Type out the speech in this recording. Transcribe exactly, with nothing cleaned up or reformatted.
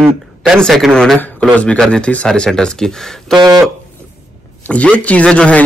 Ten second उन्होंने close भी कर दी थी सारे सेंटर्स की। तो ये चीजें जो हैं।